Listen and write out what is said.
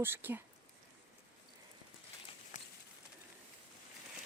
Ушки.